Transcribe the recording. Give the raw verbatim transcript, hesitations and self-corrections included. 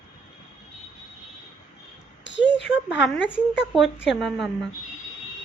কি সব ভাবনা চিন্তা করছে আমার মাম্মা।